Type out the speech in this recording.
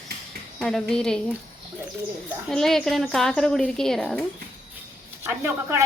ఆడ బీరయ్య. అలాగే ఎక్కడైనా కాకర కూడా ఇరికేయరాదు. అన్నీ ఒక కాడ.